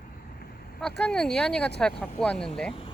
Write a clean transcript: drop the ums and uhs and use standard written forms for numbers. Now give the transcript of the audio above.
아까는 이한이가 잘 갖고 왔는데.